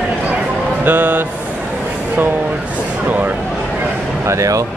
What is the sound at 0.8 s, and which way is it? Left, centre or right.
Speech, right.